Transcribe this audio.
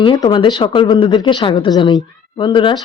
তোমাদের সকল বন্ধুদেরকে স্বাগত জানাই। বন্ধুরা,